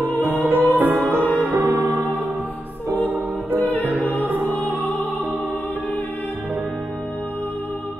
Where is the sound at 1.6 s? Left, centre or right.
Right.